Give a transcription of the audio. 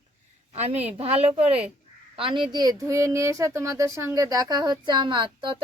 আমি ভালো করে পানি দিয়ে ধুয়ে নিয়ে এসে তোমাদের সঙ্গে দেখা হচ্ছে আমার।